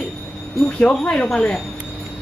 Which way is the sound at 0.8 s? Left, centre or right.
Centre.